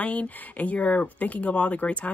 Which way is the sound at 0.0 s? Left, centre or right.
Left.